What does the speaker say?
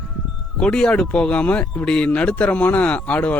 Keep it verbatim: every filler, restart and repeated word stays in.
கொடியாடு போகாமல் இப்படி நடுத்தரமான ஆடு.